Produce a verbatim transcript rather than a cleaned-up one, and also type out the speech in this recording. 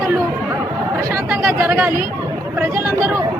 ప్రశాంతంగా జరగాలి. ప్రజలందరూ.